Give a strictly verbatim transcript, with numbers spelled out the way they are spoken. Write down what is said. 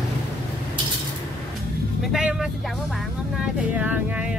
Miền Tây hôm nay xin chào các bạn. Hôm nay thì ngày.